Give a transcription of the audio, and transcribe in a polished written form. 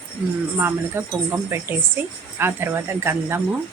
మామూలుగా కుంకుమ పెట్టేసి ఆ తర్వాత గంధము.